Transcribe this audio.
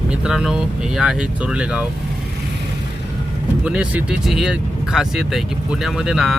मित्रांनो, हे आहे चऱ्होली गाव. पुणे सिटीची ही एक खासियत आहे की पुण्यामध्ये ना.